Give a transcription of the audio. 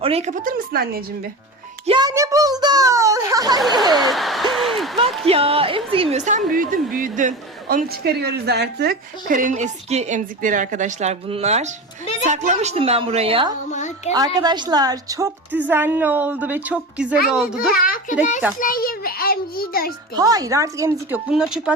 Orayı kapatır mısın anneciğim bir? Ya ne buldun? Hayır. Bak ya, emzik emiyor. Sen büyüdün büyüdün. Onu çıkarıyoruz artık. Karen'in eski emzikleri arkadaşlar bunlar. Saklamıştım ben buraya. Arkadaşlar çok düzenli oldu ve çok güzel oldu. Dur bir dakika. Arkadaşlar emziği göstereyim. Hayır, artık emzik yok. Bunları çöpe.